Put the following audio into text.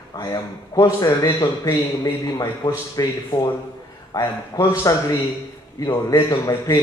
I am constantly late on paying maybe my postpaid phone. I am constantly late on my payment.